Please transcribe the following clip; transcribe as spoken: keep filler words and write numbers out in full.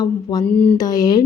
ಒಂದು ಎರಡು.